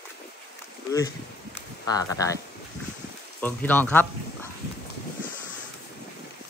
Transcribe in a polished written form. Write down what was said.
เฮ้ย ฟ้าก็ได้ เบิ่งพี่น้องครับ